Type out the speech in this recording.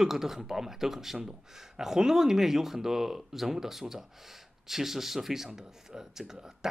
个个都很饱满，都很生动。啊，《红楼梦》里面有很多人物的塑造，其实是非常的这个。